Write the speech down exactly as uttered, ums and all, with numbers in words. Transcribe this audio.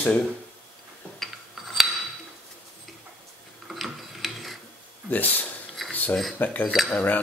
This, so that goes that way around.